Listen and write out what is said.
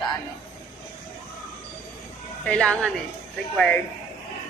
Sa ano. Kailangan eh. Required.